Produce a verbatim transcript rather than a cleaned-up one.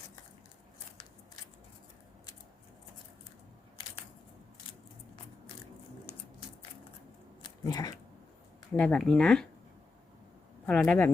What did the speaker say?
นี่ค่ะ ได้แบบนี้นะ พอเราได้แบบ